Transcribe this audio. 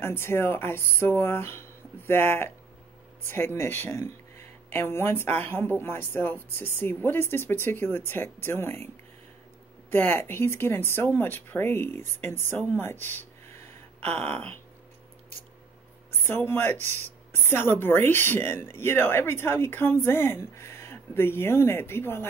Until I saw that technician. And once I humbled myself to see what is this particular tech doing, that he's getting so much praise and so much celebration. You know, every time he comes in the unit, people are like,